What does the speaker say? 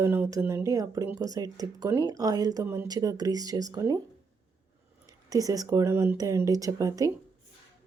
అవుతుందండి. అప్పుడు ఇంకో సైడ్ తిప్పుకొని ఆయిల్తో మంచిగా గ్రీస్ చేసుకొని తీసేసుకోవడం అంతే అండి చపాతీ.